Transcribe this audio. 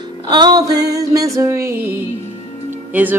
All this misery is